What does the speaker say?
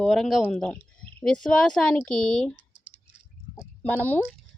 దూరంగా ఉందాం. విశ్వాసానికి మనము.